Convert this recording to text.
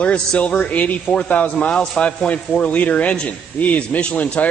Is silver, 84,000 miles, 5.4 liter engine. These Michelin tires.